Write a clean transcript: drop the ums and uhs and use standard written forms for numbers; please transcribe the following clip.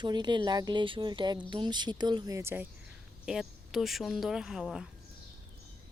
শরীরে লাগলে শরীরটা একদম শীতল হয়ে যায়, এত সুন্দর হাওয়া।